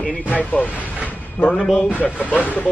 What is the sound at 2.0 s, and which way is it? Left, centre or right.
Speech, left.